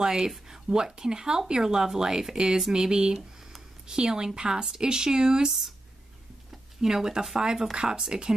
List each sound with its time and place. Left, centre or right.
0.0 s speech: right
6.8 s speech: centre